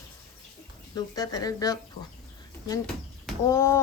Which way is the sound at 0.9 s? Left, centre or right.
Centre.